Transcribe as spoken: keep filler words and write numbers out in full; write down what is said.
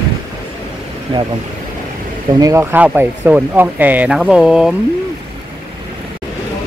เนี่ยผม ตรงนี้ก็เข้าไปโซนอ่องแอนะครับผม